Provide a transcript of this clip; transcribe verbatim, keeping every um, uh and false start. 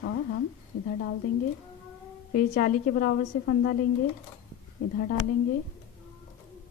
और हम इधर डाल देंगे। फिर जाली के बराबर से फंदा लेंगे, इधर डालेंगे।